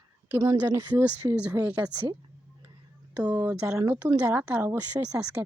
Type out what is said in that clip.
কেমন যেন fuse fuse হয়ে গেছে। তো যারা নতুন যারা, তারা অবশ্যই সাবস্ক্রাইব।